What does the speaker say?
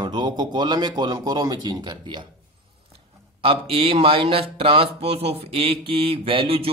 रो को कॉलम में, कॉलम को रो में चेंज कर दिया। अब A minus transpose of A की वैल्यू जो।